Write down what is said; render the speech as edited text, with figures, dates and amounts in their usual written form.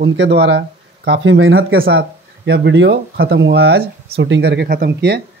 उनके द्वारा काफ़ी मेहनत के साथ यह वीडियो ख़त्म हुआ, आज शूटिंग करके ख़त्म किए।